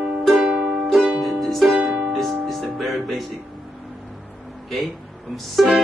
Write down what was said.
This is the very basic. Okay, from C.